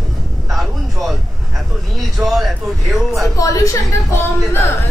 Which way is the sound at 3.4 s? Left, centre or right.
Left.